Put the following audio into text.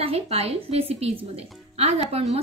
आहे पायल रेसिपीजमध्ये. आज आपण.